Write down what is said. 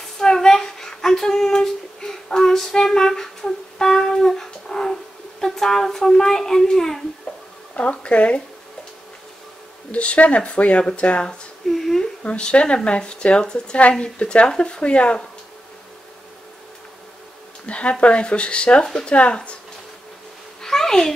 Ver weg. En toen moest Sven maar betalen voor mij en hem. Oké. Dus Sven heeft voor jou betaald. Maar Sven heeft mij verteld dat hij niet betaald heeft voor jou. Hij heeft alleen voor zichzelf betaald. Hij.